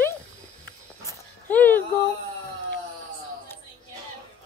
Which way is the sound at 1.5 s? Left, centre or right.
Centre.